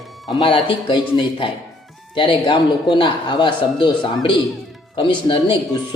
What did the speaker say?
અમારાથી કંઈ જ નહીં થાય. ત્યારે ગામ લોકોના આવા શબ્દો સાંભળી કમિશનરને ગુસ્સો.